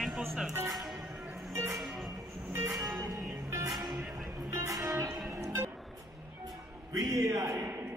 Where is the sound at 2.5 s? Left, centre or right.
Right.